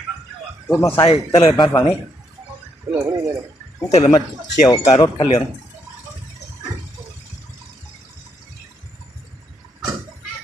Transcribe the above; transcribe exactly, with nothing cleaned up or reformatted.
รถมอเตอร์ไซค์เตลิดมาฝั่งนี้ เลยไม่นี่เลย มันเตลิดมาเฉี่ยวกับรถคันเหลือง